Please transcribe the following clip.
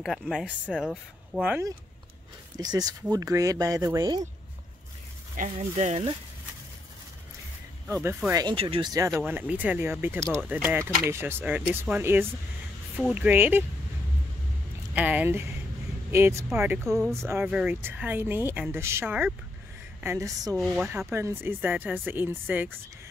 Got myself one. This is food grade, by the way. And then, oh, before I introduce the other one, let me tell you a bit about the diatomaceous earth. This one is food grade, and its particles are very tiny and sharp. And so what happens is that as the insects